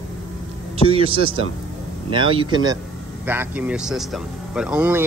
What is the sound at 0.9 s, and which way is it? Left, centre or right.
Speech, centre.